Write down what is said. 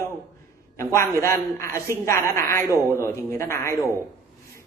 Chẳng qua người ta sinh ra đã là idol rồi thì người ta là idol.